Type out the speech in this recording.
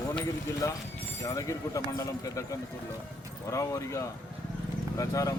భువనగిరి జిల్లా యాదగిరిగుట్ట మండలం పెద్దకందుకూరులో హోరాహోరీగా ప్రచారం.